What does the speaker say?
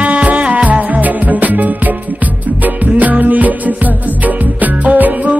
No need to fuss over.